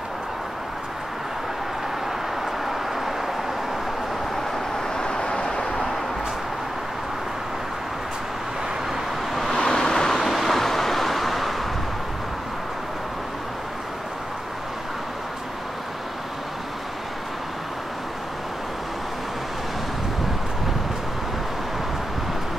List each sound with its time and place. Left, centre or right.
2.6 s vehicle: centre
4.7 s vehicle: centre
9.5 s vehicle: centre
10.1 s vehicle: centre